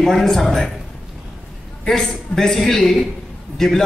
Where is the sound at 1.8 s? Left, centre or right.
Centre.